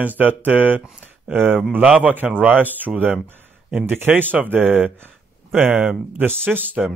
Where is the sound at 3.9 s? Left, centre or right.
Right.